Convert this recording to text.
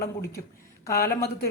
കുടിക്കും. കാലം അത്.